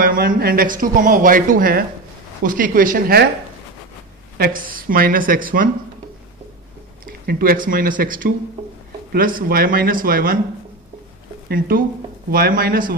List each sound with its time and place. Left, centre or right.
0.0 s speech: right
4.4 s speech: right
7.1 s speech: right
11.4 s speech: right